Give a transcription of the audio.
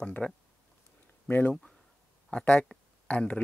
பண்ணுறேன். மேலும் attack and